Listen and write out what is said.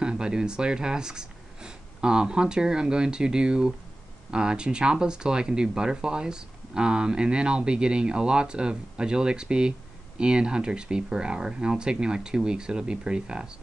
by doing Slayer tasks. Hunter, I'm going to do Chinchompas till I can do butterflies. And then I'll be getting a lot of Agility XP and Hunter XP per hour. And it'll take me like 2 weeks. It'll be pretty fast.